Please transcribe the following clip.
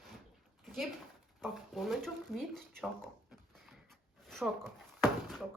Такий пакуночок від Чоко. Шоко. Шоко.